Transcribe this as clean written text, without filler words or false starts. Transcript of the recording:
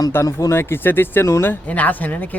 টান ফুনে, কিচ্ছে টিচ্ছে নুনে? এনে আছে না।